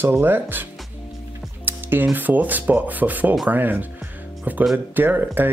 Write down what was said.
Select. In fourth spot for 4 grand, I've got a